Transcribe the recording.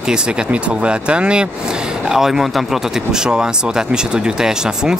Készüléket mit fog vele tenni. Ahogy mondtam, prototípusról van szó, tehát mi se tudjuk teljesen a funkciót.